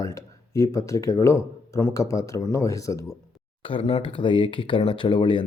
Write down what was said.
ಈ ಪತ್ರಿಕೆಗಳು ಪ್ರಮುಖ ಪಾತ್ರವನ್ನು ವಹಿಸಿದ್ವು. ಕರ್ನಾಟಕದ ಏಕೀಕರಣ ಚಳವಳಿ.